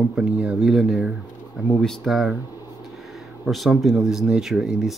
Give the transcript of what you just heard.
Company, a billionaire, a movie star, or something of this nature in this.